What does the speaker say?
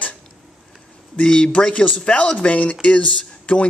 The brachiocephalic vein is going